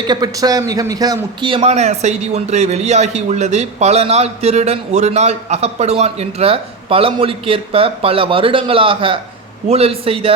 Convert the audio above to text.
கிடைக்கப்பெற்ற மிக மிக முக்கியமான செய்தி ஒன்று வெளியாகி உள்ளது. பல நாள் திருடன் ஒரு நாள் அகப்படுவான் என்ற பழமொழிக்கேற்ப பல வருடங்களாக ஊழல் செய்த